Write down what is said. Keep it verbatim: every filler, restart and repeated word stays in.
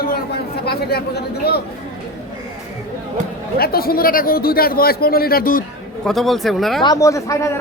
পাঁচশো টাকা পর্যন্ত দিব। এত সুন্দর একটা গরু, দুই দাঁত বয়স, পনেরো লিটার দুধ। কত বলছে ওনারা? দাম বলছে ষাট হাজার।